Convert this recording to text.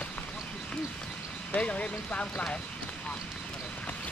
ទេយ៉ាងនេះមានសើមខ្លះហ៎?